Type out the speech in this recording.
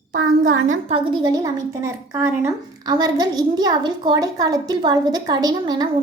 பாங்கான பகுதிகளில் அமைத்தனர். காரணம், அவர்கள் இந்தியாவில் கோடைக்காலத்தில் வாழ்வது கடினம் என.